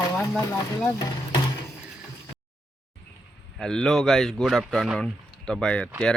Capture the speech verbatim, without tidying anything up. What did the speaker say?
Hello guys, good afternoon. તો ભાઈ, અત્યારે.